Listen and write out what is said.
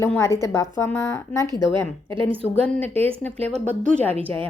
હું આ રીતે બાફવામાં નાખી દઉં એમ, એટલે એની સુગંધ ને ટેસ્ટ ને ફ્લેવર બધું જ આવી જાય એમ.